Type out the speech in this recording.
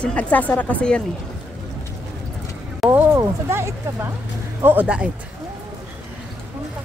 Nagsasara kasi yan eh. Oo. Sa Dait ka ba? Oo, Dait.